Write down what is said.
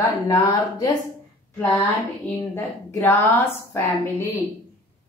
Largest plant in the grass family.